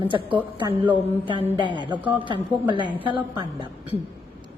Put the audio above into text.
มันจะกันลมกันแดดแล้วก็กันพวกแมลงถ้าเราปั่นแบบ